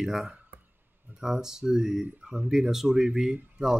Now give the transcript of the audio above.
呢，它是以恒定的速率 v 绕。